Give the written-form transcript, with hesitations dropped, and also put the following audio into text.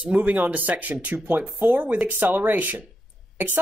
Moving on to section 2.4 with acceleration.